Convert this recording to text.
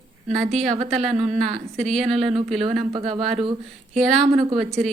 నది అవతలనున్న సిరియనులను పిలువనంపగా వారు హేలామునకు వచ్చిరి.